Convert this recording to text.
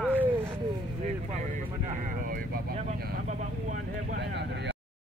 Bapak punya. Bapak Uan hebat ya.